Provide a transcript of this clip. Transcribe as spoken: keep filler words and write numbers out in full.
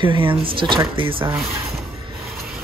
Two hands to check these out.